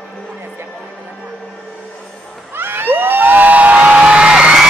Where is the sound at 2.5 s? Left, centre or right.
Right.